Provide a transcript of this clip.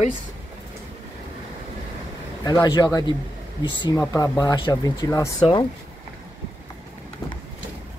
Ela joga de cima para baixo a ventilação.